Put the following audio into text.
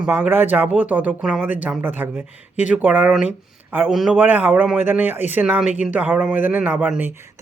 বাঁকড়া যাব ততক্ষণ আমাদের জ্যামটা থাকবে, কিছু করারও নেই। আর অন্যবারে হাওড়া ময়দানে এসে নামি, কিন্তু হাওড়া ময়দানে নামার নেই।